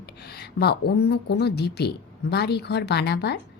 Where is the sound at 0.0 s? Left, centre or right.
Left.